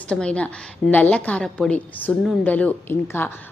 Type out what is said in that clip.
ఇష్టమైన నల్ల కారపొడి, సున్నుండలు, ఇంకా.